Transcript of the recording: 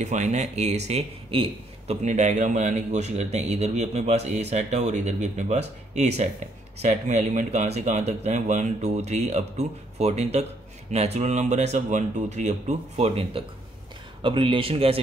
Define है ए से ए। तो अपने डायग्राम बनाने की कोशिश करते हैं। इधर भी अपने पास ए सेट है और इधर भी अपने पास ए सेट है। सेट में एलिमेंट कहाँ से कहाँ तक हैं, 1 2 3 अप टू 14 तक। नेचुरल नंबर है सब 1 2 3 अप टू 14 तक। अब रिलेशन कैसे